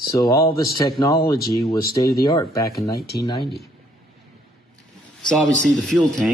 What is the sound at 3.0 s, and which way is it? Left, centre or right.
Speech, left.